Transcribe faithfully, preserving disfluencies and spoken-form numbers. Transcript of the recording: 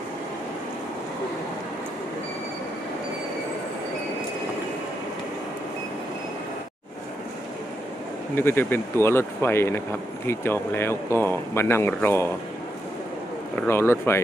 นี่ก็จะเป็นตั๋วรถไฟนะครับ ที่จองแล้วก็มานั่งรอ รอรถไฟ